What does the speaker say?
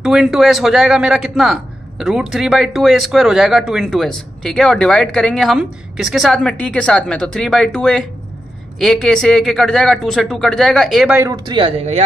2 into S हो जाएगा मेरा कितना, √3/2 a square हो जाएगा 2 इंटू एस, ठीक है। और डिवाइड करेंगे हम किसके साथ में, टी के साथ में, तो 3/2 a, ए के से ए के कट जाएगा, 2 से 2 कट जाएगा, ए बाई √3 आ जाएगा। ये।